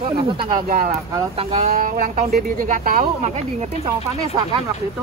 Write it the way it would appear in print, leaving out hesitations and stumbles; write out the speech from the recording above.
Nggak tanggal gala. Kalau tanggal ulang tahun Dedi aja nggak tahu, makanya diingetin sama Vanessa kan waktu itu.